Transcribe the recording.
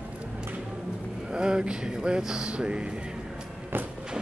Okay, let's see.